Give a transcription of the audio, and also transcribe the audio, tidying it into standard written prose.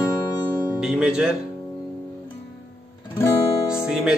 D major, C major.